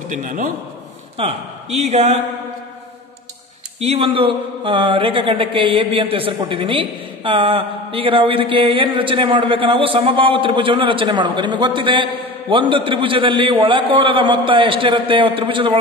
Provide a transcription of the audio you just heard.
ನಾನು. ಈಗ ಈ ಒಂದು ರೇಖಾಖಂಡಕ್ಕೆ AB ಅಂತ ಹೆಸರು ಕೊಟ್ಟಿದ್ದೀನಿ. ಈಗ ನಾವು ಇದಕ್ಕೆ ಏನು ರಚನೆ ಮಾಡಬೇಕು? ನಾವು ಸಮಬಾಹು ತ್ರಿಭುಜವನ್ನು ರಚನೆ ಮಾಡಬೇಕು. ನಿಮಗೆ ಗೊತ್ತಿದೆ, ಒಂದು ತ್ರಿಭುಜದಲ್ಲಿ ಒಳಕೋನದ ಮೊತ್ತ ಎಷ್ಟಿರುತ್ತೆ? ತ್ರಿಭುಜದ ಒಳ